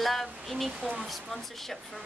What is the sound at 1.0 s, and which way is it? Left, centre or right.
Speech, centre.